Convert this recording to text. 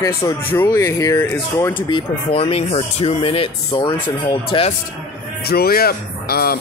Okay, so Julia here is going to be performing her 2-minute Sorensen hold test. Julia,